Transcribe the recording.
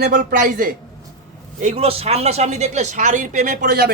Reasonable প্রাইসে। এইগুলো সামনাসামনি দেখলে শাড়ির প্রেমে পড়ে যাবে।